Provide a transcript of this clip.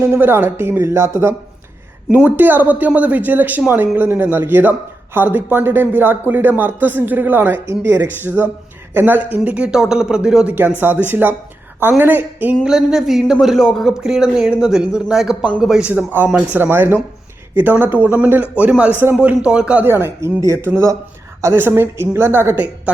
എന്നിവരാണ് ടീമിലില്ലാത്തത്. 169 വിജയലക്ഷ്യമാണ് ഇംഗ്ലണ്ടിന് നൽകിയത്. ഹാർദിക് പാണ്ഡ്യയുടെയും വിരാട് കോഹ്ലിയുടെയും അർദ്ധ സെഞ്ചുറികളാണ് ഇന്ത്യയെ രക്ഷിച്ചത്. എന്നാൽ ഇന്ത്യക്ക് ടോട്ടൽ പ്രതിരോധിക്കാൻ സാധിച്ചില്ല. അങ്ങനെ ഇംഗ്ലണ്ടിനെ വീണ്ടും ഒരു ലോകകപ്പ് കിരീടം നേടുന്നതിൽ നിർണായക പങ്ക് വഹിച്ചതും ആ മത്സരമായിരുന്നു. ഇത്തവണ ടൂർണമെന്റിൽ ഒരു മത്സരം പോലും തോൽക്കാതെയാണ് ഇന്ത്യ എത്തുന്നത്. അതേസമയം ഇംഗ്ലണ്ട് ആകട്ടെ.